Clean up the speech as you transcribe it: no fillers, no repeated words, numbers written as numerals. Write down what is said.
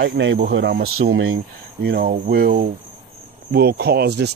Neighborhood, I'm assuming, you know, will cause this.